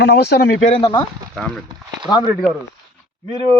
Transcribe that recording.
నమస్తే అన్న, మీ పేరేందన్నా? రామిరెడ్డి. రామిరెడ్డి గారు. మీరు